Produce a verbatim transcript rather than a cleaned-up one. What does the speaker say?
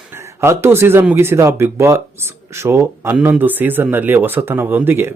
ಹತ್ತು ಸೀಸನ್ ಮುಗಿಸಿದ big boss show ಹನ್ನೊಂದು ಸೀಸನ್ನಲ್ಲಿ ಹೊಸತನದೊಂದಿಗೆ.